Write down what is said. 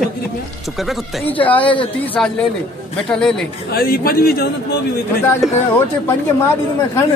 चुप कर बे कुत्ते। नीचे आए 30 आज ले ले बेटा ले ले। ये 25 जो ना तो भी खुदा जो हो चे 5 मा दी मैं खण।